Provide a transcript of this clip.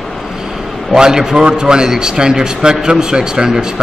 While the fourth one is extended spectrum, so extended